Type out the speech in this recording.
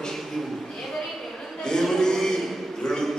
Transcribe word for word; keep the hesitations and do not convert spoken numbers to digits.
தேவரீர் எழுந்தருளின தேவரீர் எழுந்து.